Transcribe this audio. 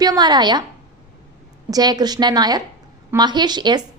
പിമാരായ Jayakrishnan Nair, Mahesh S.